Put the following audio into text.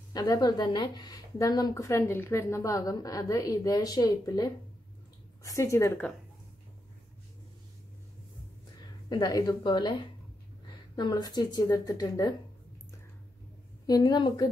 അതേപോലെ തന്നെ ഇതാണ് നമുക്ക് ഫ്രണ്ടിലേക്ക് വരുന്ന ഭാഗം. അത് ഇതേ ഷേപ്പിൽ സ്റ്റിച്ച് ചെയ്തെടുക്കാം. ഇതാ ഇതുപോലെ നമ്മൾ സ്റ്റിച്ച് ചെയ്തെടുത്തിട്ടുണ്ട്. ഇനി നമുക്ക്